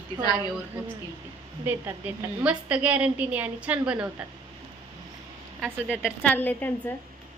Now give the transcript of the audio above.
ती जागेवर पोच केली. देतात देतात, मस्त गॅरंटीने आणि छान बनवतात. असू द्या, तर चाललंय त्यांचं.